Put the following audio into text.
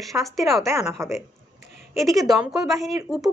শাস্তির আওতায় আনা হবে। এদিকে দমকল বাহিনীর উপ